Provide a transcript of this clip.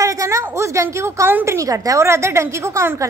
रहता है ना, उस डंकी को काउंट नहीं करता है और अदर डंकी को काउंट करता है।